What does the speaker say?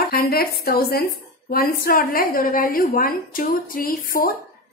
Hundreds, thousands. Ones ராட்ல இதோட value 1 2 3 4.